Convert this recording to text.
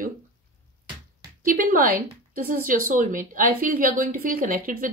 Keep in mind, this is your soulmate. I feel you are going to feel connected with